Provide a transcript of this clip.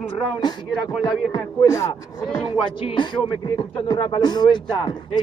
Un round, ni siquiera con la vieja escuela. Vos sos un guachín, yo me crié escuchando rap a los 90. Ey,